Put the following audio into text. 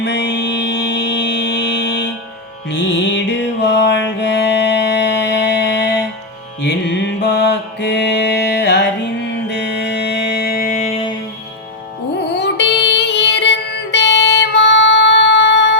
Need வாழ்க என்பாக்கு அறிந்து. ஊடியிருந்தேமா.